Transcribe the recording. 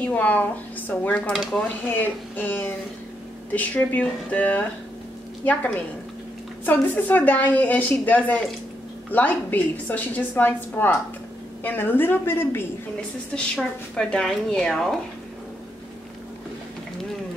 You all, so we're gonna go ahead and distribute the yakamein. So this is for Danya, and she doesn't like beef, so she just likes broth and a little bit of beef. And this is the shrimp for Danielle.